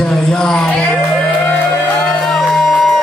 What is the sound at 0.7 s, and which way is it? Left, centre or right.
Speech, left.